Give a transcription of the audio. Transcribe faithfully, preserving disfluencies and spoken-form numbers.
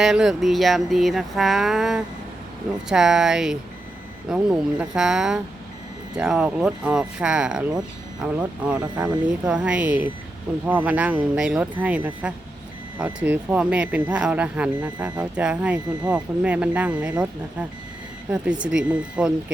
เลิกดียามดีนะคะ ลูกชาย น้องหนุ่มนะคะ จะออกรถออกค่ะเอารถเอารถออกนะคะ วันนี้ก็ให้คุณพ่อมานั่งในรถให้นะคะ เขาถือพ่อแม่เป็นพระอรหันต์นะคะ เขาจะให้คุณพ่อคุณแม่มานั่งในรถนะคะ เพื่อเป็นสิริมงคลแก่